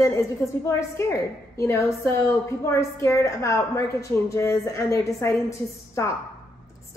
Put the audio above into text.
Is because people are scared, you know, so people are scared about market changes and they're deciding to stop.